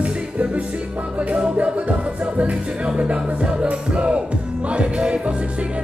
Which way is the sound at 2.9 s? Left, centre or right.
Right.